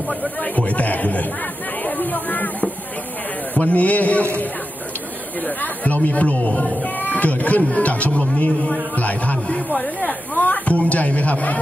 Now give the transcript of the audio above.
ห่วยแตกอยู่เลย วันนี้ เรามีโปร เกิดขึ้นจากชมรมนี้หลายท่าน ภูมิใจไหมครับ?